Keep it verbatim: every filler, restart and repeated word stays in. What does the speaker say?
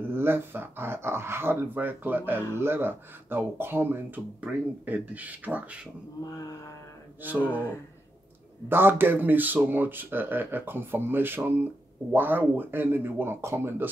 Letter, I, I had it very clear, a letter that will come in to bring a distraction. My God. So that gave me so much uh, a, a confirmation. Why would enemy want to come in this?